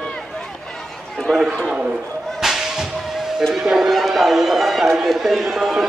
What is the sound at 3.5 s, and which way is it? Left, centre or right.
A man's voice, centre.